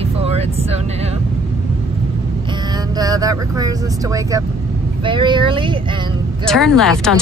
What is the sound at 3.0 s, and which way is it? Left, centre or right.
Speech, centre.